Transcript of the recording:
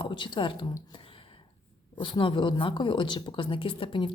У четвертому. Основи однакові, отже, показники степенів.